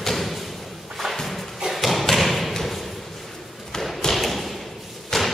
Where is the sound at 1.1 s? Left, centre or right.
Centre.